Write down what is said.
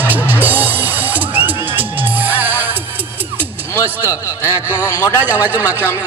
मस्त। हा, मोठा जावाचो माख्यो आम्ही।